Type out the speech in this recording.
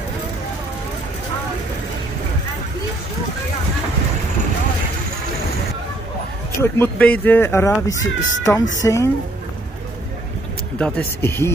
Zo, ik moet bij de Arabische stand zijn. Dat is hier.